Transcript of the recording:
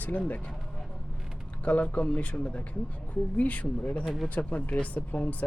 ছিলেন, দেখেন কালার কম্বিনেশনটা দেখেন, খুবই সুন্দর। এটা থাকবে হচ্ছে আপনার ড্রেসের ফ্রন্ট।